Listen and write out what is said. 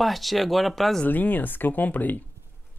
Partir agora para as linhas que eu comprei.